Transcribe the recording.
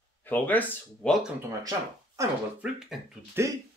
Hello guys, welcome to my channel. I'm Mobile Freak and today